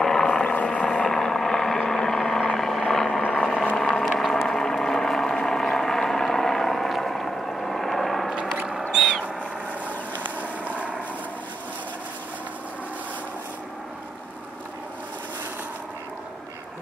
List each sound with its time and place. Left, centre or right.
0.0 s vehicle: centre
3.2 s a sound: centre
10.2 s vehicle: centre